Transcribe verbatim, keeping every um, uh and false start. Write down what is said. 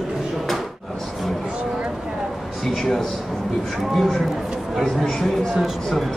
Сейчас в бывшей бирже размещается.